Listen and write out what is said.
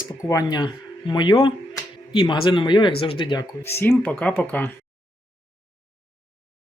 Розпакування Мойо і магазину Мойо, як завжди, дякую. Всім пока-пока.